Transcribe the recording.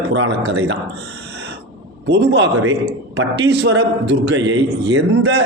புராண கதை தான். பொதுவாகவே பட்டீஸ்வரம் துர்க்கையை எந்த